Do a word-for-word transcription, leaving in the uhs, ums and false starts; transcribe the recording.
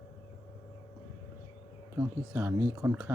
ช่องที่สามนี้ค่อนข้าง